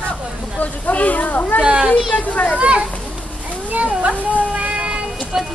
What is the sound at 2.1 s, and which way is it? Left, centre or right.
Speech, left.